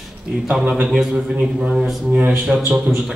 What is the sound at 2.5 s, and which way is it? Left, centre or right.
Speech, right.